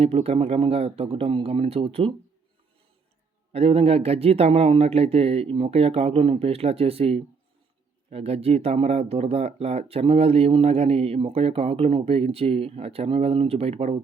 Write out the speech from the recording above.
నొప్పులు క్రమక్రమంగా తగ్గటం గమనించవచ్చు. అదేవిధంగా గజ్జి తామర ఉన్నట్లయితే ఈ మొక్క యొక్క ఆకులను పేస్ట్లా చేసి గజ్జి, తామర, దురద ఇలా చర్మ వ్యాధులు ఏమున్నా కానీ ఈ మొక్క యొక్క ఆకులను ఉపయోగించి ఆ చర్మ వ్యాధుల నుంచి బయటపడవచ్చు.